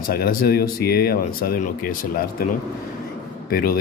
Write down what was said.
Gracias a Dios sí he avanzado en lo que es el arte, ¿no? Pero